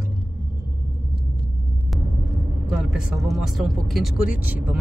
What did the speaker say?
Agora, pessoal, vou mostrar um pouquinho de Curitiba.